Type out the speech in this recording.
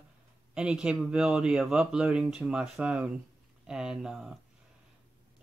any capability of uploading to my phone, and